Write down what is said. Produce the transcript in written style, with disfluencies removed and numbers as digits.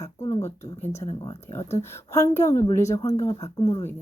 바꾸는 것도 괜찮은 것 같아요. 어떤 환경을, 물리적 환경을 바꿈으로 인해.